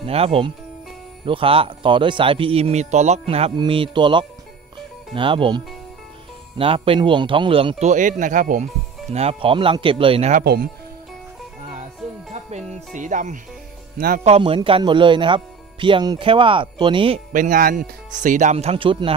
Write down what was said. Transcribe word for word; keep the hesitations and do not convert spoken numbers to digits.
นะครับผม ลูกค้าต่อด้วยสาย พี อี มีตัวล็อกนะครับมีตัวล็อก นะครับผม นะเป็นห่วงท้องเหลืองตัว S นะครับผมนะพร้อมลังเก็บเลยนะครับผม อ่าซึ่งถ้าเป็นสีดำ นะก็เหมือนกันหมดเลยนะครับเพียงแค่ว่าตัวนี้เป็นงานสีดำทั้งชุดนะ